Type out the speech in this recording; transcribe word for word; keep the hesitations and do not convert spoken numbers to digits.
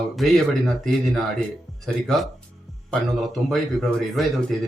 వేయబడిన తేదీ నాడే సరిగ్గా పన్నెండు వందల తొంభై ఫిబ్రవరి ఇరవై ఐదవ తేదీ.